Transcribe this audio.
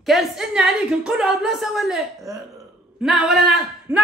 كان سألني عليك نقول على البلاصة ولا؟ نعم ولا.